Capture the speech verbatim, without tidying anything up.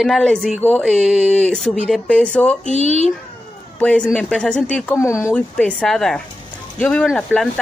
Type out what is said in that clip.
Les digo, eh, subí de peso y pues me empecé a sentir como muy pesada. Yo vivo en la planta.